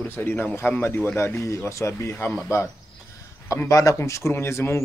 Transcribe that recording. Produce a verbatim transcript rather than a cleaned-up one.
Sayyidina Muhammad wa alihi wa sahbihi, amma ba'd. Ama baada ya kumshukuru Mwenyezi Mungu.